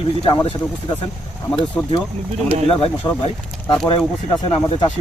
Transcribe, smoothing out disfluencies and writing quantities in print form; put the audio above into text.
ভিজিটে আমাদের সাথে উপস্থিত আছেন আমাদের শ্রদ্ধেয় আমাদের ডিলার ভাই মোশাররফ ভাই, তারপরে উপস্থিত আছেন আমাদের চাষি।